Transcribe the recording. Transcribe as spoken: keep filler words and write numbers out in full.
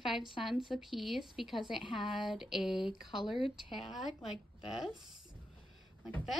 Five cents a piece because it had a colored tag like this, like this.